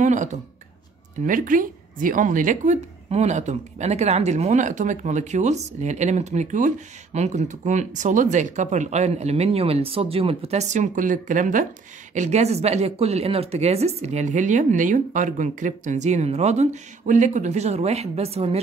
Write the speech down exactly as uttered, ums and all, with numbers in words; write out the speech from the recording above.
Monoatomic. ال mercury the only liquid monoatomic. يبقى أنا كده عندي ال monoatomic molecules اللي هي ال element molecule، ممكن تكون solid زي ال copper، ال iron، الالومنيوم، الصوديوم، البوتاسيوم، كل الكلام ده. ال gases بقى اللي هي كل ال inert gases اللي هي الهيليوم، نيون، ارجون، كريبتون، زينون، رادون. وال liquid مفيش غير واحد بس هو ال mercury.